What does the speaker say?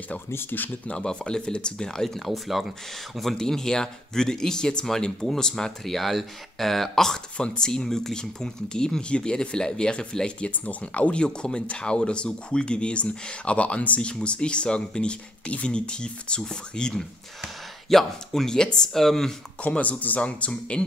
Auch nicht geschnitten, aber auf alle Fälle zu den alten Auflagen. Und von dem her würde ich jetzt mal dem Bonusmaterial 8 von 10 möglichen Punkten geben. Hier wäre vielleicht jetzt noch ein Audiokommentar oder so cool gewesen, aber an sich muss ich sagen, bin ich definitiv zufrieden. Ja, und jetzt kommen wir sozusagen zum Ende.